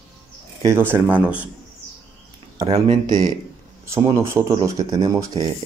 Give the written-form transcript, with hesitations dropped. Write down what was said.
Queridos hermanos, realmente somos nosotros los que tenemos que